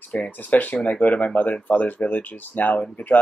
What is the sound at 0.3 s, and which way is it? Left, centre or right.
Speech, left.